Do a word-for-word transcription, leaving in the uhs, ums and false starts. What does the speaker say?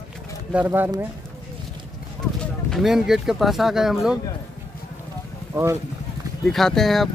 दरबार में। Main gate के पास आ गए हम लोग और दिखाते हैं अब।